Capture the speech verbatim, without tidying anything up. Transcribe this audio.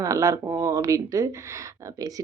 நல்லாயிருக்கும் அப்படின்ட்டு பேசி.